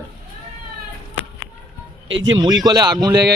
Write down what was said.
এই যে মুড়িকলে আগুন লেগে।